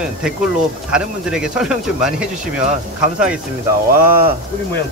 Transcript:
댓글로 다른 분들에게 설명 좀 많이 해주시면 감사하겠습니다. 와, 꼬리 모양.